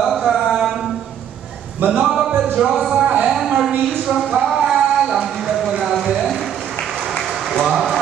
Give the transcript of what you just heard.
Welcome! Manolo Pedrosa and Maris Racal. Ang kita po natin. Wow!